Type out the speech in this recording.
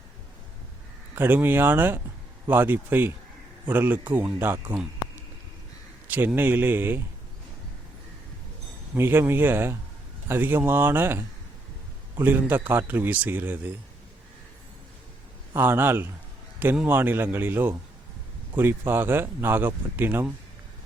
கடுமையான பாதிப்பை உடலுக்கு உண்டாக்கும். சென்னையிலே மிக மிக அதிகமான குளிர்ந்த காற்று வீசுகிறது. ஆனால் தென் மாநிலங்களிலோ, குறிப்பாக நாகப்பட்டினம்.